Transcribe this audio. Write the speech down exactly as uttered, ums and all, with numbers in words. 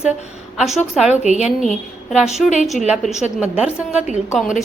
अशोक साळोखे यांनी राशिवडे जिल्हा परिषद मतदारसंघातील काँग्रेस.